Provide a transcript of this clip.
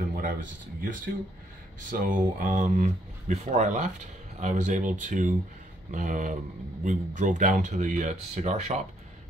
Than what I was used to. So before I left, I was able to, we drove down to the cigar shop.